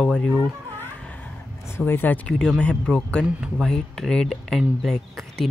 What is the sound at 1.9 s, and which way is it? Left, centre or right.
Speech, left.